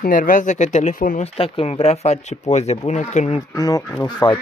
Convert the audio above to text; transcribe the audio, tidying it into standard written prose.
Enervează că telefonul ăsta când vrea face poze bune, când nu, nu face.